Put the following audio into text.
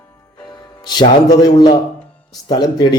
ശാന്തതയുള്ള സ്ഥലം തേടി.